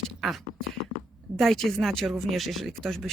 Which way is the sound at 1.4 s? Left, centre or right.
Centre.